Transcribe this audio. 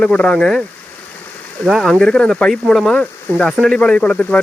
விடுறாங்க. அங்கே இருக்கிற அந்த பைப் மூலமாக இந்த அசநெல்லிபாளைய குளத்துக்கு.